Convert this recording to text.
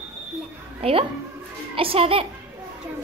لا. أيوه. إيش هذا؟